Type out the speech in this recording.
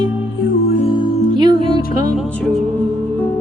You will come true.